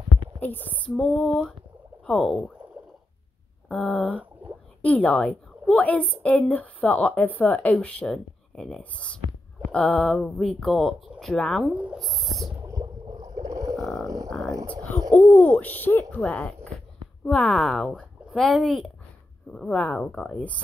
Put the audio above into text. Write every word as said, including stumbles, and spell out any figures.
A small hole. Uh, Eli, what is in the, uh, the ocean in this? Uh, we got drowns. Um, and oh, shipwreck. Wow, very wow, guys.